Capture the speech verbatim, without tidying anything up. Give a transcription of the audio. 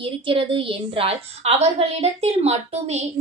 இருக்கிறது என்றால் அவர்களிடத்தில் மட்டுமே.